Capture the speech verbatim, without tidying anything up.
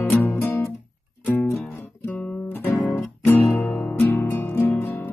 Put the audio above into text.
(no speech)